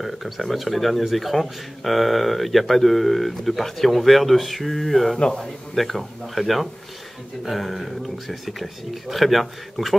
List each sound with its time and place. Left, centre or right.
0.0 s speech: centre
5.2 s a man's voice: left
5.8 s speech: centre